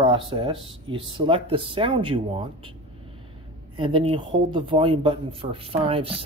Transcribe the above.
Process, you select the sound you want, and then you hold the volume button for 5